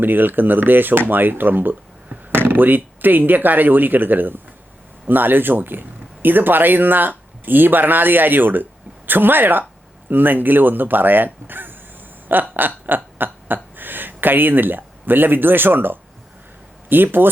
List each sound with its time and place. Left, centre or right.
0.0 s speech: right
12.3 s a sound: right
16.9 s speech: right